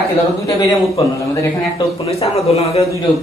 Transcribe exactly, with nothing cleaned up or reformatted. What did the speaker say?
ধরো দুইটা বেরিয়াম উৎপন্ন হলো, আমাদের এখানে একটা উৎপন্ন হয়েছে, আমরা ধরলাম আগে দুইটা।